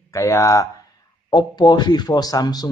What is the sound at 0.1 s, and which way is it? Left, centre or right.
Speech, left.